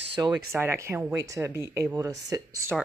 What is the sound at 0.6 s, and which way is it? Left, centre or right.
Speech, right.